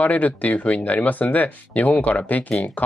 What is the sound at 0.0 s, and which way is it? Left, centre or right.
Speech, left.